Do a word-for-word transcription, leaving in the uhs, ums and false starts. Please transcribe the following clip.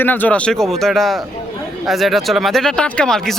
Original জোড়াশই কবুতর এটা। এটা চলে মাদি, এটা টাটকা মাল কিছু।